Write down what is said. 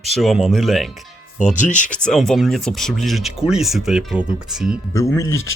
Przełamany Lęk. A dziś chcę wam nieco przybliżyć kulisy tej produkcji, by umilić.